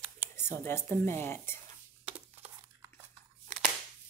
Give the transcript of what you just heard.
So that's the matte.